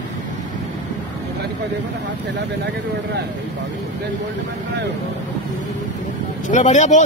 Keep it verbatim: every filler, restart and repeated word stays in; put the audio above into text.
को देखो ना, हाथ फैला फैला के दौड़ रहा है, उसेन बोल्ट बन रहा है। चलो बढ़िया। बहुत।